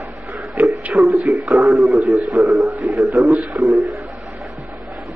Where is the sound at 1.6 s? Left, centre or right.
Right.